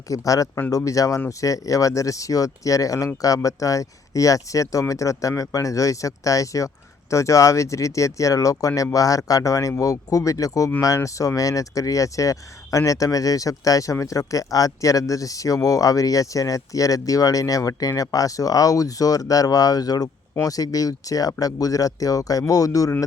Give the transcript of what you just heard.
ભારત પણ ડૂબી જવાનું છે એવા દ્રશ્યો અત્યારે અલંકા બતાવી રહ્યા છે. તો મિત્રો, તમે પણ જોઈ શકતા હશો. તો જો આવી જ રીતે અત્યારે લોકોને બહાર કાઢવાની બહુ ખૂબ એટલે ખૂબ માણસો મહેનત કરી રહ્યા છે. અને તમે જોઈ શકતા હશો મિત્રો કે આ અત્યારે દ્રશ્યો બહુ આવી રહ્યા છે અને અત્યારે દિવાળીને વટીને પાછું આવું જ જોરદાર વાવાઝોડું પહોંચી ગયું છે આપણા ગુજરાતથી, હવે કાંઈ બહુ દૂર નથી.